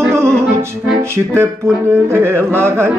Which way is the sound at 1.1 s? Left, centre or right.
Right.